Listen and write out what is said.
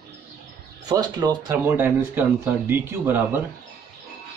First law of thermodynamics के अनुसार dQ बराबर।